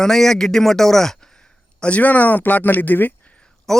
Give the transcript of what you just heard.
ಶರಣಯ್ಯ ಗಿಡ್ಡಿಮಠ ಅವರ ಅಜ್ವಾನ ಪ್ಲಾಟ್ನಲ್ಲಿದ್ದೀವಿ.